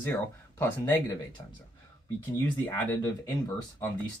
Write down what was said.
0 plus negative 8 times 0. We can use the additive inverse on these.